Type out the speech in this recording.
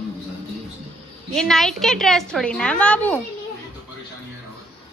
ये नाइट के ड्रेस थोड़ी ना है बाबू।